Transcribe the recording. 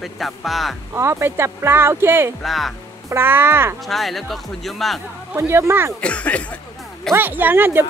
ไปจับปลา อ๋อ ไปจับปลา โอเค ปลา ปลา ใช่ แล้วก็คนเยอะมาก คนเยอะมาก เว้ย อย่างนั้นเดี๋ยว